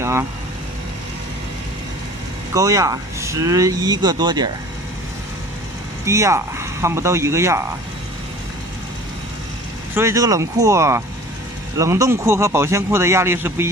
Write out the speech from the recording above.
啊，高压11个多点儿，低压还不到一个压。所以这个冷库、冷冻库和保鲜库的压力是不一。